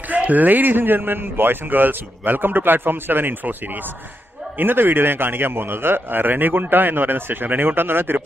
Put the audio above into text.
Ladies and gentlemen, boys and girls, welcome to Platform 7 Info Series. ഇന്നത്തെ വീഡിയോയിൽ ഞാൻ കാണിക്കാൻ പോകുന്നത് റെനിഗുണ്ട എന്ന് പറയുന്ന സ്റ്റേഷൻ. റെനിഗുണ്ട എന്ന് പറഞ്ഞാൽ.